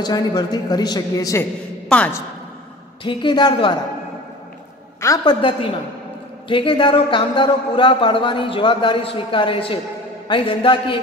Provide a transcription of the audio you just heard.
કર્મચારીની ભરતી કરી શકીએ છીએ. 5, ઠેકેદાર દ્વારા. આ પદ્ધતિમાં ઠેકેદારો કામદારો પૂરા પાડવાની જવાબદારી સ્વીકારે છે. અહીં ધંધાકીય.